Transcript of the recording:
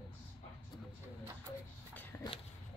Okay.